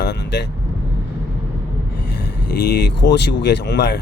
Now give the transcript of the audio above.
않았는데 이 코시국에 정말.